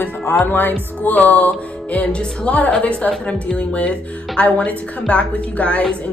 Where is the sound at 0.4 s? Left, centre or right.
Left.